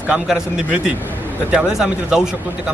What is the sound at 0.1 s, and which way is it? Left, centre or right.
Speech, centre.